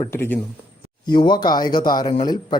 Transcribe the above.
പെട്ടിരിക്കുന്നു. യുവ കായിക താരങ്ങളിൽ.